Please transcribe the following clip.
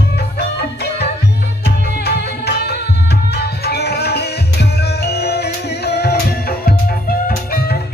(no speech)